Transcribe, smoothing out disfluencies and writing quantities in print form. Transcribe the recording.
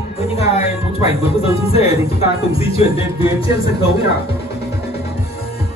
Với những ai muốn chụp ảnh với cô dâu chú rể thì chúng ta cùng di chuyển lên phía trên sân khấu đi ạ.